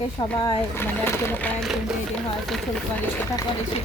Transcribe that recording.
সবাই মানে একজনের পর একজন রেডি হয়, গোসল করে, এটা করে সেটা।